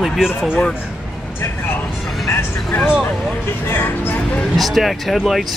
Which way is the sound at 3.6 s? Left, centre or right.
Left.